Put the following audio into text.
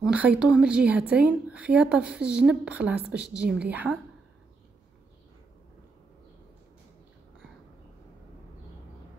ونخيطوه من الجهتين خياطة في الجنب خلاص باش تجي مليحة.